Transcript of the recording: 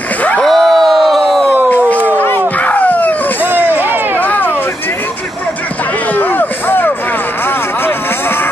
Oh!